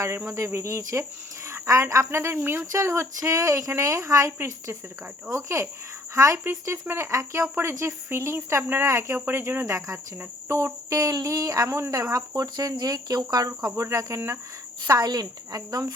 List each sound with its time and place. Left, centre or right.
0.3 s speech: right
14.8 s speech: right